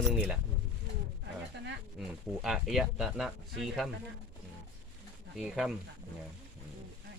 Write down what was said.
นึงนี่แหละ อายตนะ ปู่อายตนะสี่คำ สี่คำเนี่ย